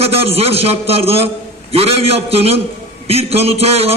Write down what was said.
Kadar zor şartlarda görev yaptığının bir kanıtı olan.